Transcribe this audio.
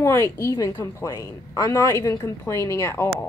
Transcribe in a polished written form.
Want to even complain. I'm not even complaining at all.